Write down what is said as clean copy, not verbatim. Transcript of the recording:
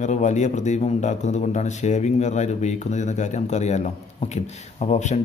Mirror വലിയ പ്രതിബിംബം ഉണ്ടാക്കുന്നത് കൊണ്ടാണ് ഷേവിംഗ് മിററായിട്ട് ഉപയോഗിക്കുന്നത് എന്ന കാര്യം നമുക്കറിയാമല്ലോ. ഓക്കെ, അപ്പോൾ ഓപ്ഷൻ